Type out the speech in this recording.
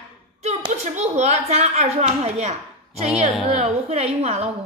就是不吃不喝，攒了20万块钱。这也是我回来一问，老公。